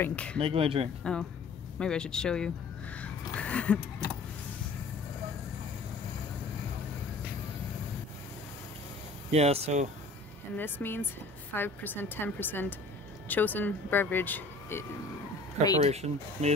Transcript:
Drink. Make my drink. Oh, maybe I should show you. Yeah, so. And this means 5%, 10% chosen beverage preparation made.